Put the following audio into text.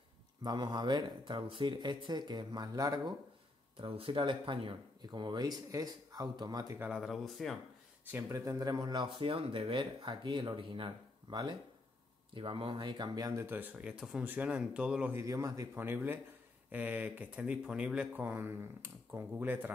Vamos a ver, traducir este que es más largo, traducir al español. Y como veis es automática la traducción. Siempre tendremos la opción de ver aquí el original, ¿vale? Y vamos a ir cambiando y todo eso. Y esto funciona en todos los idiomas disponibles que estén disponibles con Google Translate.